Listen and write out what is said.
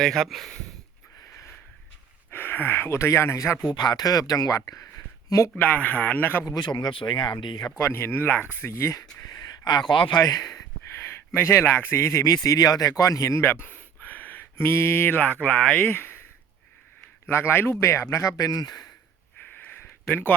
เลยครับ อุทยานแห่งชาติภูผาเทิบจังหวัด มุกดาหารนะครับ คุณผู้ชมครับสวยงามดีครับ ก้อนหินหลากสี ขออภัย ไม่ใช่หลากสีสีมีสีเดียว แต่ก้อนหินแบบ มีหลากหลาย หลากหลายรูปแบบนะครับ เป็นก้อน